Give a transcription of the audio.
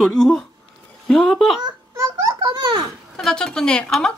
うわ、やば。ただちょっとね、甘